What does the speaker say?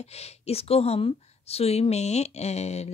इसको हम सुई में।